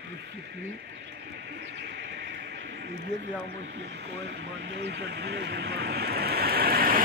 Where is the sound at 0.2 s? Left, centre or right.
Right.